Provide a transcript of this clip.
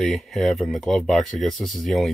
They have in the glove box. I guess this is the only